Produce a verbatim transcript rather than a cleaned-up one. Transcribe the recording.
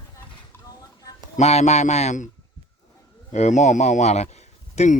ไม่ไม่ไม่ เออหม้อหม้อว่าอะไร ถึง.